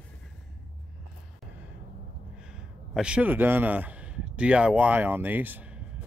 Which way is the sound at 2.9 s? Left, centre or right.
Centre.